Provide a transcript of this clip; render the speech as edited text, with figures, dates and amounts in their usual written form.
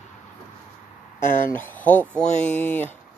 And hopefully